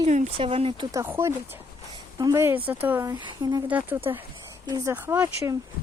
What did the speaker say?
Вони тут ходять. Но ми зато иногда тут їх захвачуємо.